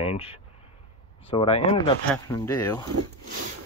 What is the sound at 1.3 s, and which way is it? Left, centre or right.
Speech, centre.